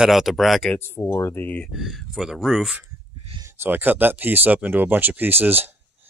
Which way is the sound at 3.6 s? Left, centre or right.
Right.